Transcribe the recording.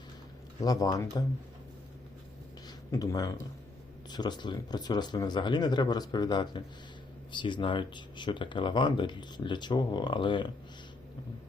Лаванда. Думаю, про цю рослину взагалі не треба розповідати. Всі знають, що таке лаванда, для чого, але